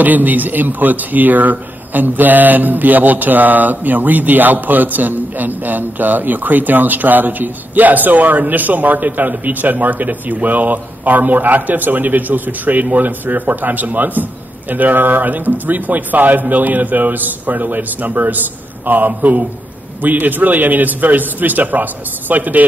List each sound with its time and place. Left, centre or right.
0.0 s speech: right